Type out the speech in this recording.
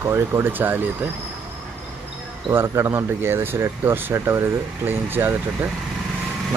Kozhikode ചാലിയത്ത് work നടന്നുകൊണ്ടിരിക്കുക. ഏകദേശം ഒരു 8 വർഷമായിട്ട് അവരിത് ക്ലീൻ ചെയ്യാതിട്ടിട്ട്.